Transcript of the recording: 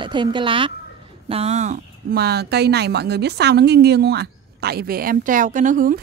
Thêm cái lá. Đó, mà cây này mọi người biết sao nó nghiêng nghiêng không ạ? Tại vì em treo cái nó hướng.